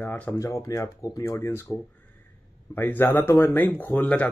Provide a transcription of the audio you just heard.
यार, समझाओ अपने आप को, अपनी ऑडियंस को। भाई ज़्यादा तो मैं नहीं खोलना चाहता।